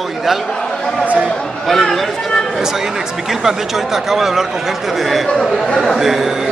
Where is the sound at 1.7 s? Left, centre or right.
Centre.